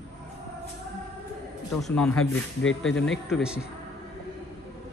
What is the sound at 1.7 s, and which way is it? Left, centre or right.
Speech, centre.